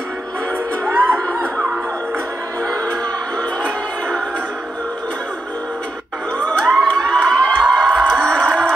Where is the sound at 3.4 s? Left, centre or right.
Centre.